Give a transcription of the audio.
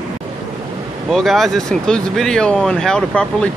Well guys, this concludes the video on how to properly